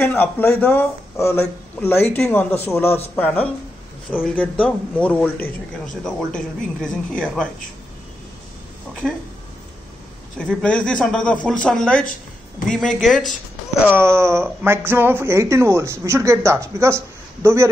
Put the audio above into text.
Can apply the like lighting on the solar panel, so we'll get the more voltage. We can see the voltage will be increasing here, right? Okay, so if we place this under the full sunlight, we may get maximum of 18 volts. We should get that, because though we are